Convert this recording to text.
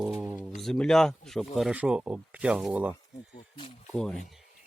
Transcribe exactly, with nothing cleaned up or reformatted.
земля, щоб хорошо обтягувала корінь.